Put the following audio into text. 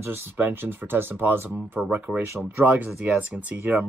Suspensions for testing positive for recreational drugs. As you guys can see here, I'm